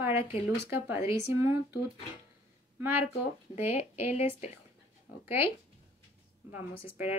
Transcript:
Para que luzca padrísimo tu marco de el espejo, ¿ok? Vamos a esperar.